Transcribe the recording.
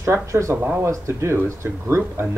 Structures allow us to do is to group a